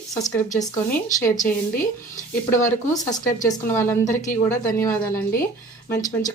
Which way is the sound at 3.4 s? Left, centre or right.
Centre.